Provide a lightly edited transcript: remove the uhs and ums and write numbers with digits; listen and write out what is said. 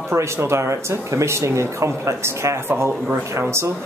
Operational Director, Commissioning and Complex Care for Halton Borough Council.